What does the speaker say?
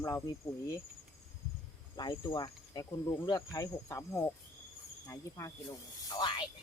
เรามีปุ๋ย หลายตัว แต่คุณลุงเลือกใช้636นะ25 กิโลเอาไว้